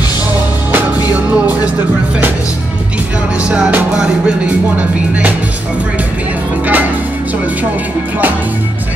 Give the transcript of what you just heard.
Oh, wanna be a little Instagram famous. Deep down inside, nobody really wanna be nameless. Afraid of being forgotten, so the trolls we plotting.